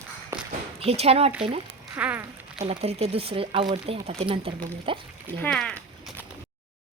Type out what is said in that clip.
हे छान वाटतंय ना? हा. त्याला तरी ते दुसरं आवडतंय. आता ते नंतर बघूया. हा.